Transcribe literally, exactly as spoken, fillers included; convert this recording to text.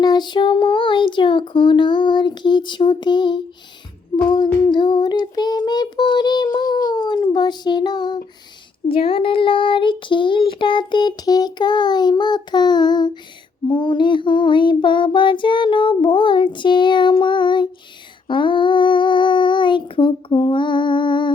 না সময় যখন আর কিছুতে, বন্ধুর প্রেমে পড়ে মন বসে না। জানলার খিলটাতে ঠেকায় মাথা, মনে হয় বাবা যেন বলছে আমায়, আয় খুকুয়া।